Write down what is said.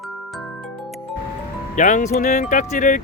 양손은 깍지를